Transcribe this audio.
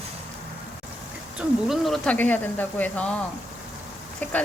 좀 노릇노릇하게 해야 된다고 해서 색깔이.